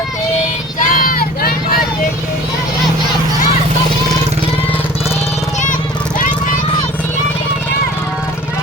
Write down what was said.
3, 4, Ganpati.